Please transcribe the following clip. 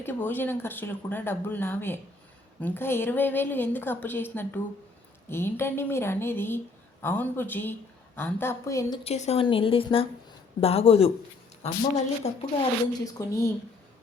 భోజనం ఖర్చులు కూడా డబ్బులు నావే. ఇంకా 20,000 ఎందుకు అప్పు చేసినట్టు? ఏంటండి మీరు అనేది? అవును బుజ్జి, అంత అప్పు ఎందుకు చేసావని నిలదీసినా బాగోదు. అమ్మ మళ్ళీ తప్పుగా అర్థం చేసుకొని.